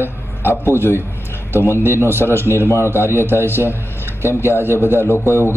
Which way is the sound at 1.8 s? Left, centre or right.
Right.